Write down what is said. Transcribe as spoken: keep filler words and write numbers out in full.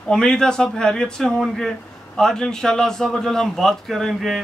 उम्मीद है सब खैरियत से होंगे। आज इंशाअल्लाह अज़्ज़ा वजल हम बात करेंगे।